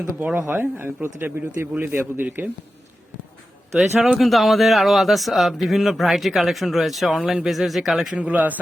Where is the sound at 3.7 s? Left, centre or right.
Centre.